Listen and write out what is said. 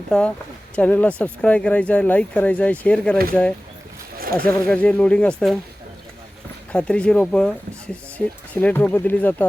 आता चॅनलला सबस्क्राईब करायचं आहे, लाईक करायचं आहे, शेअर करायचं आहे. अशा प्रकारचे लोडिंग असतं. खात्रीची रोपं, सिलेट रोपं दिली जातात.